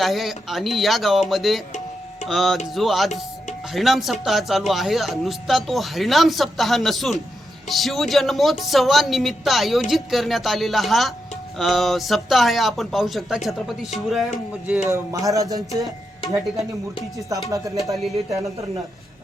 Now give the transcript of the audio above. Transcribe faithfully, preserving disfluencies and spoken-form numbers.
आहे आणि या गावामध्ये अ, जो आज हरिनाम सप्ताह चालू आहे, नुसता तो हरिनाम सप्ताह नसून शिवजन्मोत्सवानिमित्त आयोजित करण्यात आलेला हा अ, सप्ताह आहे. आपण पाहू शकता, छत्रपती शिवराय म्हणजे महाराजांचे या ठिकाणी मूर्तीची स्थापना करण्यात आलेली आहे. त्यानंतर न.